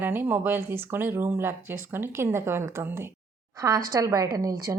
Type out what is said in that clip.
అని మొబైల్ తీసుకొని room lock చేసుకొని కిందకు వెళ్తుంది. హాస్టల్ బయట నిల్చొని.